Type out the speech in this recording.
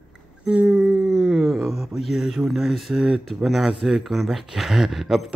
يا شو نعست، بنعس هيك وأنا بحكي.